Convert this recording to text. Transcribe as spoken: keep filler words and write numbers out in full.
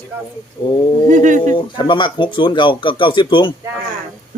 โอ้คันมามักหกศูนย์เก้าเก้าสิบถุง จ้า